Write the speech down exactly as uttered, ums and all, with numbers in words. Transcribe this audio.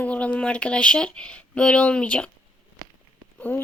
Vuralım arkadaşlar. Böyle olmayacak.